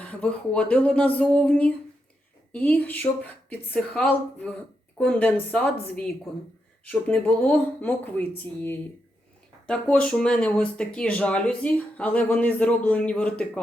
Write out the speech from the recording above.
Виходило назовні і щоб підсихав конденсат з вікон, щоб не було мокви цієї. Також у мене ось такі жалюзі, але вони зроблені вертикально.